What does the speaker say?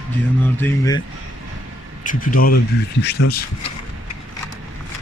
D&R'dayım ve tüpü daha da büyütmüşler.